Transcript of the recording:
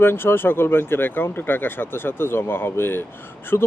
Bank সহ সকল ব্যাংকের অ্যাকাউন্টে টাকা সাথে সাথে জমা হবে। শুধু।